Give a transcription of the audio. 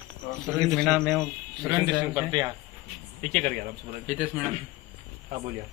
सुरेंद्र मीणा, मैं हूँ। सुरेंद्र सिंह परतिया। एक एक करके आराम से बोलो। हितेश मीणा। हाँ, बोलिए।